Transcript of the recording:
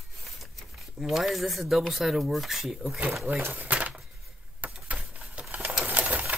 Why is this a double-sided worksheet? Okay, like.